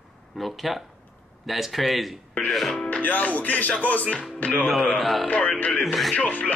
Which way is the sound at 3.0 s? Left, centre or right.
Left.